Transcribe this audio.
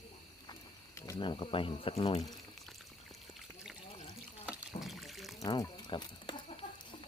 เติมน้ำเข้าไปแหมสักหน่อย เอ้า ครับ